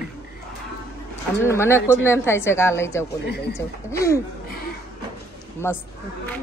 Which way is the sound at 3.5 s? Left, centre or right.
Centre.